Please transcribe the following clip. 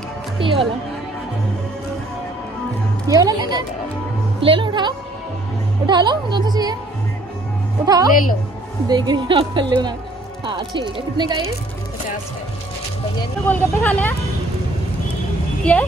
ये वाला लेना है, ले लो, उठाओ, उठा लो, कौन सा चाहिए उठाओ, ले लो। देख रही हूँ आप, कर लो ना। हाँ ठीक है, कितने का ये? 50 का। भैया तो गोलगप्पे खाने हैं? यस।